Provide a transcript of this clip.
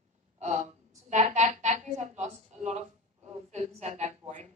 So that ways I've lost a lot of films at that point.